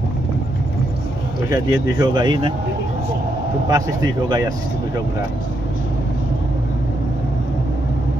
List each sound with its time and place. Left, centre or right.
1.5 s speech: centre
3.6 s speech: centre